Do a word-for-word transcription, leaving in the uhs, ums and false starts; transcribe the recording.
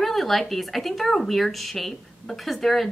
I really like these. I think they're a weird shape because they're a